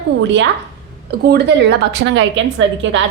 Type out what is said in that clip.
കൂടുതലുള്ള ഭക്ഷണം കഴിക്കാൻ ശ്രദ്ധിക്കുക.